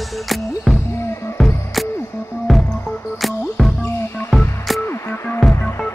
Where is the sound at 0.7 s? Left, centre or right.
Centre.